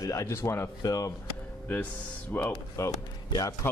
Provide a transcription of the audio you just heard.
I just want to film this. Oh, yeah, I probably.